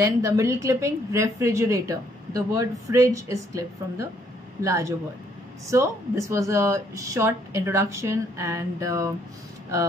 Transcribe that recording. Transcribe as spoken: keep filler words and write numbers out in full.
Then the middle clipping, refrigerator. The word fridge is clipped from the larger word. So this was a short introduction and uh, uh,